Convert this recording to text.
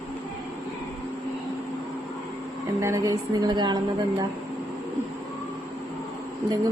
എന്താണ് ഗൈസ് നിങ്ങൾ കാണുന്നത്? എന്താ എന്തെങ്കിലും?